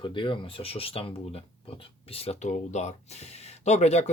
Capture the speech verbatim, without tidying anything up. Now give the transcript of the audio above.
Подивимося, що ж там буде от, після того удару. Добре, дякую.